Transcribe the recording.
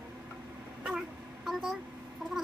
Ano? Timing chain.